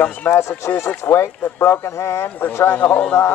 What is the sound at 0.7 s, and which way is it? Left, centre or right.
Speech, left.